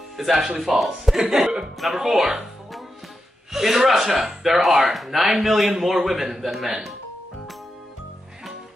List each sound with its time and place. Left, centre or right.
0.2 s a man's voice: centre
1.1 s speech: centre
3.5 s a man's voice: centre